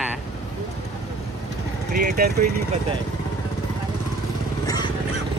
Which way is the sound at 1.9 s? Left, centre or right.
Right.